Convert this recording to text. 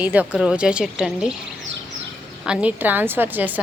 ఇది ఒక రోజా చెట్టు అండి. అన్నీ ట్రాన్స్ఫర్ చేశాను.